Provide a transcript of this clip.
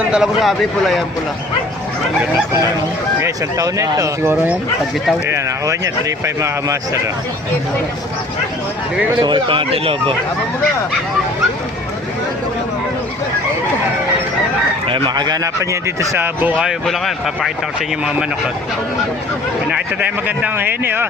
Dala mo sa amin, pula yan, pula. Guys, ang taon na ito. Siguro yan, pagbitaw. Ayan, nakuha niya, 3.5 mga kamaster. Oh. So, pa natin lobo. Tama mo na. Ay, makaganapan niya dito sa Bocaue, Bulacan. Papakita ko sa inyo mga manok. Oh. May nakita tayo magandang hene, oh.